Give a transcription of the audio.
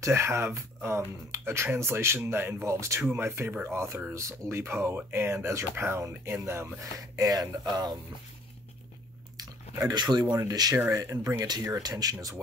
To have a translation that involves two of my favorite authors, Li Po and Ezra Pound, in them. And I just really wanted to share it and bring it to your attention as well.